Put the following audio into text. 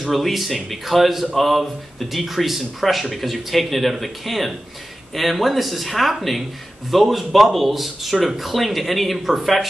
Releasing because of the decrease in pressure, because you've taken it out of the can. And when this is happening, those bubbles sort of cling to any imperfection.